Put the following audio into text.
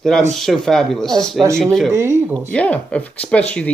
That I'm so fabulous. Especially the Eagles. Yeah, especially the